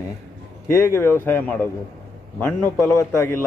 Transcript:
ಹೇಗೆ ವ್ಯವಸಾಯ ಮಾಡೋದು? ಮಣ್ಣು ಫಲವತ್ತಾಗಿಲ್ಲ.